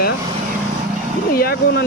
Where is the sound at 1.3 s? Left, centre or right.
Left.